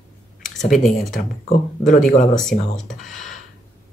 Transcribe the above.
Sapete che è il trabucco? Ve lo dico la prossima volta.